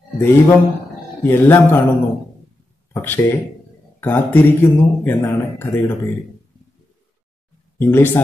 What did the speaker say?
ദൈവം എല്ലാം കാണുന്നു, പക്ഷേ കാത്തിരിക്കുന്നു എന്നാണ് കഥയുടെ പേര്. ഇംഗ്ലീഷ്.